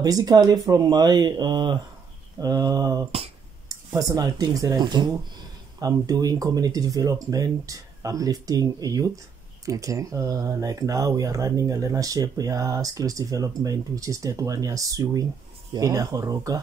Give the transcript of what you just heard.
Basically, from my personal things that I do, I'm doing community development, uplifting youth. Okay. Like now we are running a learnership, skills development, which is that 1 year sewing in Goroka.